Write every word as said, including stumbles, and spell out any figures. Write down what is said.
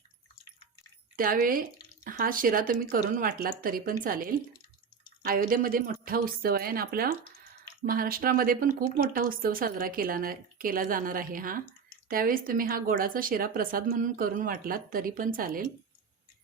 त्यावेळी हा शिरा तुम्ही करून वाटलात तरी पण चालेल. अयोध्येमध्ये मोठा उत्सव आहे आणि आपल्या महाराष्ट्रामध्ये पण खूप मोठा उत्सव साजरा केला ना केला जाणार आहे हा. त्यावेळेस तुम्ही हा गोडाचा शिरा प्रसाद म्हणून करून वाटलात तरी पण चालेल.